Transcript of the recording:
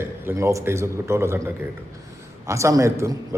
അല്ലെങ്കിൽ of days ഒക്കെ കിട്ടുമല്ലോ സൺഡേ ഒക്കെ ആയിട്ട്. ആ സമയത്തും.